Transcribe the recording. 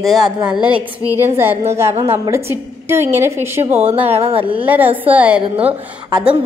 അത് നല്ലൊരു എക്സ്പീരിയൻസ് ആയിരുന്നു. കാരണം നമ്മുടെ ചുറ്റും ഇങ്ങനെ ഫിഷ് പോകുന്ന കാണാൻ നല്ല രസമായിരുന്നു. അതും.